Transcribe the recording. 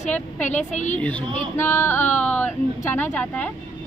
पहले से ही इतना जाना जाता है।